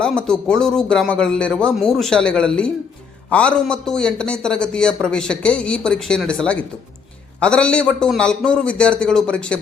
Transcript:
ಮತ್ತು ಕೋಳೂರು ಗ್ರಾಮಗಳಲ್ಲಿರುವ ಮೂರು ಶಾಲೆಗಳಲ್ಲಿ 6 ಮತ್ತು 8ನೇ ತರಗತಿಯ ಪ್ರವೇಶಕ್ಕೆ ಈ ಪರೀಕ್ಷೆ ನಡೆಸಲಾಗಿತ್ತು. ಅದರಲ್ಲಿ ಒಟ್ಟು 400 ವಿದ್ಯಾರ್ಥಿಗಳು ಪರೀಕ್ಷೆ.